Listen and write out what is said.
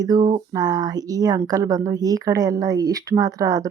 ಇದು ಈ ಅಂಕಲ್ ಬಂದು ಈ ಕಡೆ ಎಲ್ಲ ಇಷ್ಟು ಮಾತ್ರ.